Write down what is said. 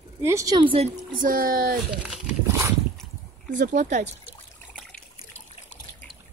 Есть чем заплатать?